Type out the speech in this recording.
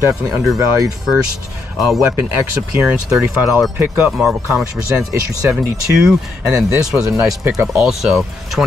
Definitely undervalued. First Weapon X appearance, $35 pickup. Marvel Comics Presents issue 72. And then this was a nice pickup also.